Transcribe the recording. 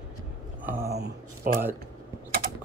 But